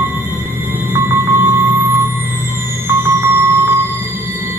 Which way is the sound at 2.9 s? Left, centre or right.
Right.